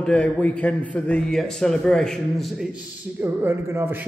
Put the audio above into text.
Weekend for the celebrations. It's only going to have a